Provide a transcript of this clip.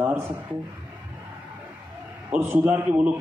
सकते हैं और सुधार के वो लोग।